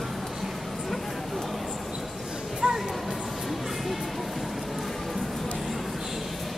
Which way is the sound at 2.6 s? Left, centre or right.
Right.